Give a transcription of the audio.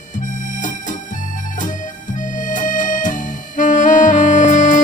(no speech)